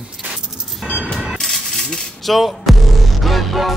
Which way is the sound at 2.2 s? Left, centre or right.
Centre.